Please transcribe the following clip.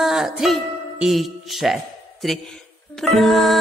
Tri i četiri.